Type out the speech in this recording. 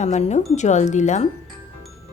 সামান্য জল দিলাম।